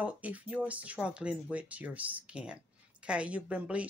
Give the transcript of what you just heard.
If you're struggling with your skin, okay, you've been bleached.